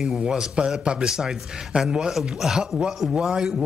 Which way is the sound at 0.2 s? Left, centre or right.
Centre.